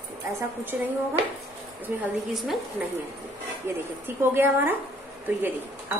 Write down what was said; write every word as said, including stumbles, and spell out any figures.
ऐसा कुछ नहीं होगा, इसमें हल्दी की स्मेल नहीं आएगी। ये देखिए ठीक हो गया हमारा। तो ये देखिए अब।